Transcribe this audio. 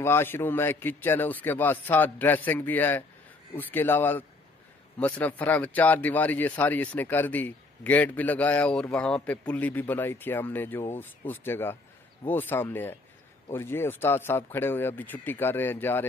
Washroom है, kitchen है, उसके बाद साथ ड्रेसिंग भी है। उसके अलावा मसलन फ्रंट चार दीवारी ये सारी इसने कर दी, गेट भी लगाया और वहाँ पे पुली भी बनाई थी हमने जो उस जगह वो सामने है। और ये उस्ताद साहब खड़े हुए अभी छुट्टी कर रहे हैं, जा रहे।